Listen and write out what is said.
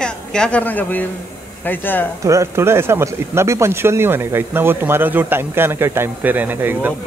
क्या करने का फिर, कैसा? थोड़ा थोड़ा ऐसा, मतलब इतना भी पंक्चुअल नहीं होने का, इतना वो तुम्हारा जो टाइम का है ना, क्या टाइम पे रहने का एकदम।